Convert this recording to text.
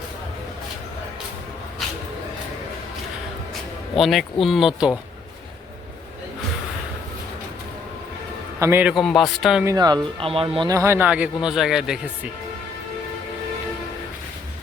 অনেক উন্নত। আমি এরকম বাস টার্মিনাল আমার মনে হয় না আগে কোনো জায়গায় দেখেছি।